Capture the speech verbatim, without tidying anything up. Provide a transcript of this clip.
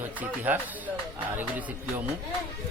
হচ্ছে ইতিহাস, আর এগুলি হচ্ছে প্রিয় মুখ।